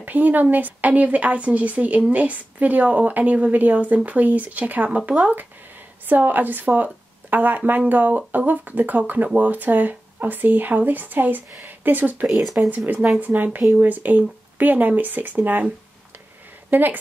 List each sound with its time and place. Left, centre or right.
0.0 s speech: right
12.3 s speech: centre
12.5 s speech: right
16.7 s speech: right